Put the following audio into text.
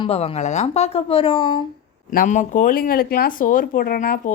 சம்பவங்களை தான் பார்க்க போகிறோம். நம்ம கோழிங்களுக்கெல்லாம் சோறு போடுறோன்னா.